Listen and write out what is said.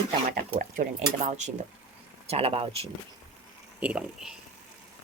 టమాటా కూర చూడండి ఎంత బాగా వచ్చిందో, చాలా బాగా వచ్చింది. ఇదిగోండి.